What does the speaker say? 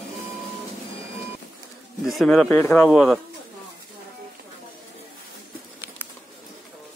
जिससे मेरा पेट खराब हुआ था।